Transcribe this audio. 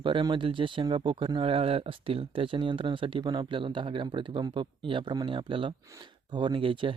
सुपाऱ्यामधील जे शेंगा पोखरणाऱ्या अळ्या असतील त्याच्या नियंत्रणासाठी पण आपल्याला 10 ग्रॅम प्रतिपंप याप्रमाणे आपल्याला फवारणी घ्यायची आहे.